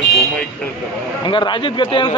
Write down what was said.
ಬೊಮ್ಮಾಯಿ ಕೇಳ್ತಾರ. ಹಂಗಾರೆ ರಾಜ್ಯದ ಗತಿ ಏನು?